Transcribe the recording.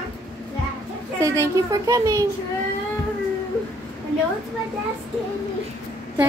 Say thank you for coming. I know it's my destiny.